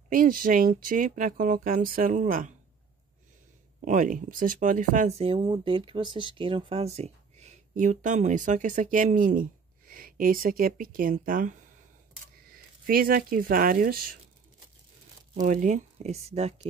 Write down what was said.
Pingente para colocar no celular. Olha, vocês podem fazer o modelo que vocês queiram fazer. E o tamanho, só que esse aqui é mini. Esse aqui é pequeno, tá? Fiz aqui vários. Olha, esse daqui.